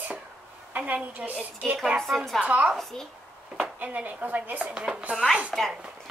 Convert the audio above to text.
And then you just get that from the top, see? And then it goes like this, and then you But mine's done.